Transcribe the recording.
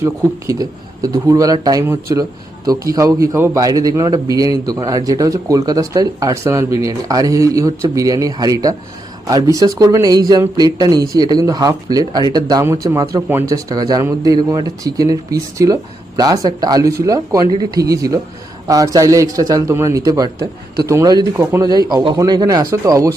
খুব খিদে, তো দুপুরবেলার টাইম হচ্ছিলো, তো কী খাবো কী খাবো, বাইরে দেখলাম একটা বিরিয়ানির দোকান, আর যেটা হচ্ছে কলকাতা স্টাইল আর্সেনাল বিরিয়ানি। আর এই হচ্ছে বিরিয়ানির হাঁড়িটা। আর বিশ্বাস করবেন, এই যে আমি প্লেটটা নিয়েছি, এটা কিন্তু হাফ প্লেট, আর এটার দাম হচ্ছে মাত্র 50 টাকা, যার মধ্যে এরকম একটা চিকেনের পিস ছিল, প্লাস একটা আলু ছিল, আর কোয়ান্টিটি ঠিকই ছিল। আর চাইলে এক্সট্রা চাল তোমরা নিতে পারতে। তো তোমরা যদি কখনো এখানে আসো, তো অবশ্যই।